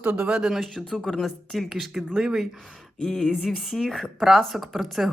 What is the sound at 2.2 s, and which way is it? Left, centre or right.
Speech, centre.